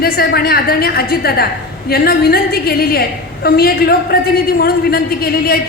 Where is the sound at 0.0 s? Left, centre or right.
Left.